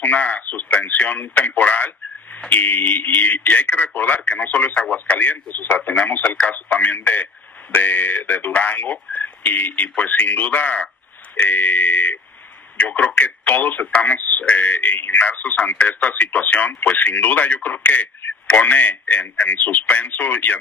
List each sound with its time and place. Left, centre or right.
0.0 s radio: left
0.8 s speech: left